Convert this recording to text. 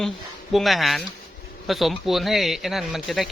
ปรุงอาหาร ผสมปูนให้ไอ้นั่นมันจะได้